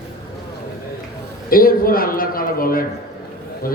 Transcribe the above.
এরপর আল্লাহ তাআলা বলেন।